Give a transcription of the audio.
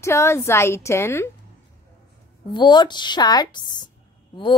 Seiten, Wortschatz.